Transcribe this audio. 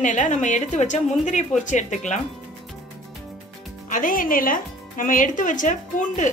எண்ணெயில நம்ம எடுத்து வச்ச முந்திரியை பொரிச்சு எடுத்துக்கலாம். அதே எண்ணெயில நம்ம எடுத்து வச்ச பூண்டு